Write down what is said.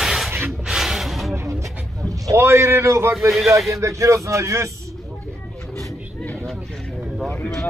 O irili ufaklı lidakinde kilosuna 100.